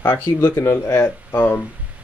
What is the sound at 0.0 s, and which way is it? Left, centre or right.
Speech, left.